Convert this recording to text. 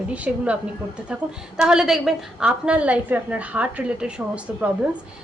সেগুলো আপনি করতে থাকুন, তাহলে দেখবেন আপনার লাইফে আপনার হার্ট রিলেটেড সমস্ত প্রবলেমস।